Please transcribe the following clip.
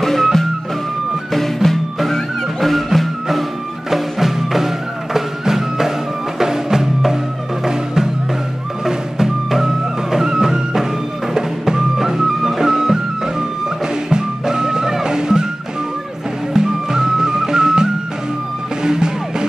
(no speech)